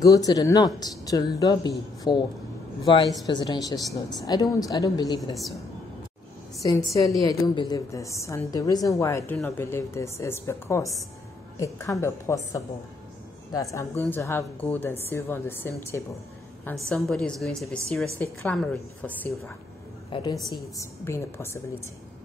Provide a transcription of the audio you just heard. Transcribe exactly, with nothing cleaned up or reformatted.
Go to the north to lobby for vice presidential slots. I don't I don't believe this one. Sincerely, I don't believe this. And the reason why I do not believe this is because it can't be possible that I'm going to have gold and silver on the same table and somebody is going to be seriously clamoring for silver. I don't see it being a possibility.